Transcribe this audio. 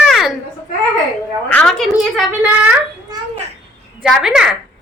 আমাকে নিয়ে যাবে না? যাবে না?